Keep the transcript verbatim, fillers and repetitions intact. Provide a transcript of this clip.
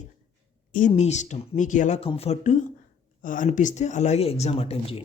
ఇది మీ ఇష్టం, మీకు ఎలా కంఫర్ట్ అనిపిస్తే అలాగే ఎగ్జామ్ అటెంప్ట్ చేయండి.